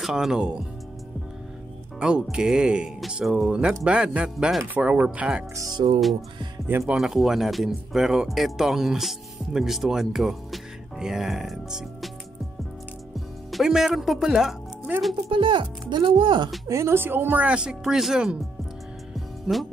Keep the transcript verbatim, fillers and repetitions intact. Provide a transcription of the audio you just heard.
Connell. Okay. So, not bad, not bad for our packs. So, yan po ang nakuha natin. Pero, ito ang mas nagustuhan ko. Ayan. Si... Uy, meron pa pala. Meron pa pala. Dalawa. Ayan o, si Omar Asik Prism. No?